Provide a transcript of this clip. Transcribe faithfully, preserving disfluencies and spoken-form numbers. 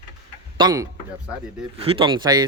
ต้อง แบบสาดิตเด้ คือต้องใส่